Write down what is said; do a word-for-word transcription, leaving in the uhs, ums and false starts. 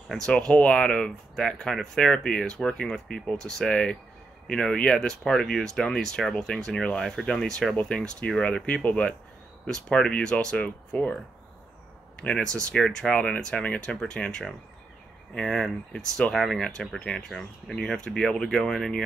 And so a whole lot of that kind of therapy is working with people to say, you know, yeah, this part of you has done these terrible things in your life or done these terrible things to you or other people, but this part of you is also four. And it's a scared child and it's having a temper tantrum. And it's still having that temper tantrum. And you have to be able to go in and you